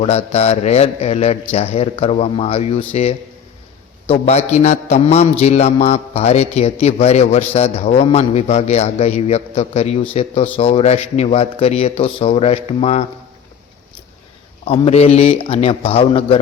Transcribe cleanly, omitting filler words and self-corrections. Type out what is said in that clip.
જોડાતા red alert જાહેર કરવામાં આવ્યું છે. તો બાકીના તમામ જિલ્લામાં ભારેથી અતિભારે વરસાદ હવામાન વિભાગે આગાહી વ્યક્ત કર્યું છે. તો સૌરાષ્ટ્રની વાત કરીએ તો સૌરાષ્ટ્રમાં અમરેલી અને ભાવનગર.